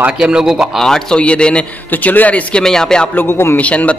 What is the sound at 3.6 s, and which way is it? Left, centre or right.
Speech, left.